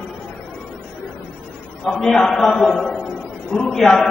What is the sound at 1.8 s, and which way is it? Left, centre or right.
A man's voice, centre.